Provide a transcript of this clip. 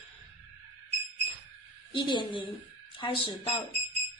1.0开始到。